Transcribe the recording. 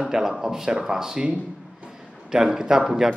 Dalam observasi, dan kita punya.